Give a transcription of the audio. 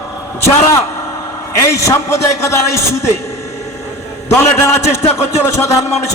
যারা এই সাম্প্রদায়িকতার ইস্যুতে দলে টানার চেষ্টা করছিল সাধারণ মানুষ।